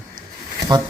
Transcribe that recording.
10.